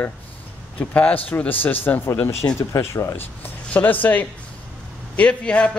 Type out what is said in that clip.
To pass through the system for the machine to pressurize. So let's say if you happen